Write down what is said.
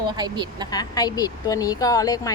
ตัวไฮบริดนะคะไฮบริดตัวนี้ก็เลขไม